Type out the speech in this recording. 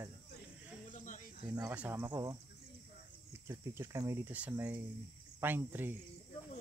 Ito yung mga kasama ko. Picture picture kami dito sa may pine tree.